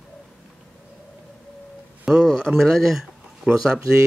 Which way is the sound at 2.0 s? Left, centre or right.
Centre.